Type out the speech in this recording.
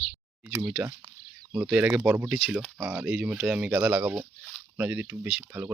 এই জমিটা মূলত এর আগে বরবটি ছিল, আর এই জমিটায় আমি গাঁদা লাগাবো। আপনারা যদি একটু বেশি ভালো করে।